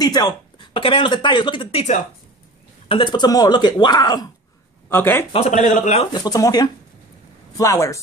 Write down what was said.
Detail. Para que vean los detalles. Look at the detail. And let's put some more. Look at, wow. Okay, vamos a ponerle del otro lado. Let's put some more here. Flowers.